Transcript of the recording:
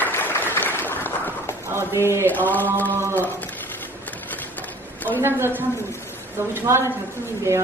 네, 어린 왕자 참 너무 좋아하는 작품인데요.